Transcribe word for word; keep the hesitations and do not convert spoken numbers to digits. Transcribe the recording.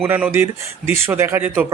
যমুনা নদীর দৃশ্য দেখা যেত।